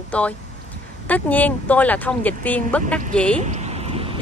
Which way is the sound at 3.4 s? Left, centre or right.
Right.